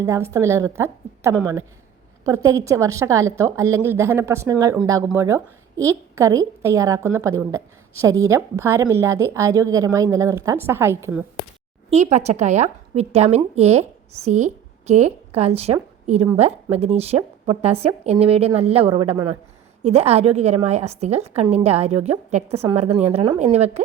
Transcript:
അവസ്ഥ നിലനിർത്താൻ ഉത്തമമാണ്. പ്രത്യേകിച്ച് വർഷകാലത്തോ അല്ലെങ്കിൽ ദഹന പ്രശ്നങ്ങൾ ഉണ്ടാകുമ്പോഴോ ഈ കറി തയ്യാറാക്കുന്ന പതിവുണ്ട്. ശരീരം ഭാരമില്ലാതെ ആരോഗ്യകരമായി നിലനിർത്താൻ സഹായിക്കുന്നു. ഈ പച്ചക്കായ vitamin A, C, K, calcium, ഇരുമ്പ്, മഗ്നീഷ്യം, പൊട്ടാസ്യം എന്നിവയുടെ നല്ല ഉറവിടമാണ്. ഇത് ആരോഗ്യകരമായ അസ്ഥികൾ, കണ്ണിൻ്റെ ആരോഗ്യം, രക്തസമ്മർദ്ദ നിയന്ത്രണം എന്നിവയ്ക്ക്.